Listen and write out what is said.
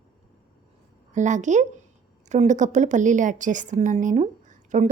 అలాగే 2 కప్పులు పల్లీలు యాడ్ చేస్తున్నాను నేను. 2.